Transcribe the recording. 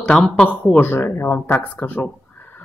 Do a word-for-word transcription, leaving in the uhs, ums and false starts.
Там похоже, я вам так скажу.